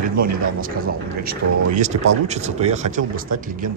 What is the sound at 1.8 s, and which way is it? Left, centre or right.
Speech, centre.